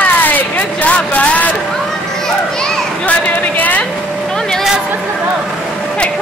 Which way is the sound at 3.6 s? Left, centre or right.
Left.